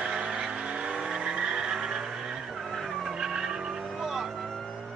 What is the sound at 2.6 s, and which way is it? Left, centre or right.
Vehicle, centre.